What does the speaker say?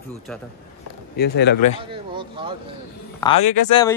ऊंचा था, ये सही लग रहा है। आगे बहुत हार्ड है। आगे कैसा है भाई?